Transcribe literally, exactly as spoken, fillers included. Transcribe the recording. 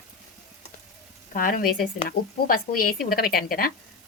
కారం వేసేస్తున్నా. ఉప్పు పసుపు వేసి ఉడకబెట్టాను కదా.